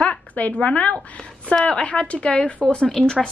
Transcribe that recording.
Pack. They'd run out, so I had to go for some